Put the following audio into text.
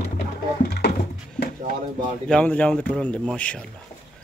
چال بالٹی۔ جاون دے، جاون دے، ٹرن دے، ماشاءاللہ۔